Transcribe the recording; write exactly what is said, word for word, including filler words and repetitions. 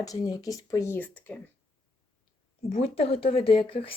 Якісь поїздки. Будьте готові до якихось.